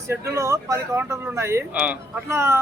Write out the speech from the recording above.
షెడ్డులో 10 కౌంటర్లు ఉన్నాయి. అట్లా.